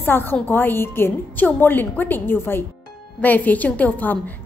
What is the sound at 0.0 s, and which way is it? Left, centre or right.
A woman's voice, left.